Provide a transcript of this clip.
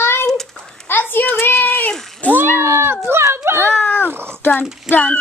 SUV! Dun, dun.